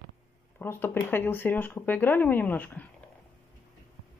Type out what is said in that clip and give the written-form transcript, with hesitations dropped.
Просто приходил Сережка, поиграли мы немножко.